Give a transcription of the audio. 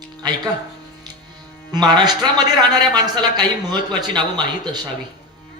ऐका, महाराष्ट्रामध्ये राहणाऱ्या माणसाला काही महत्वाची नावं माहीत असावी.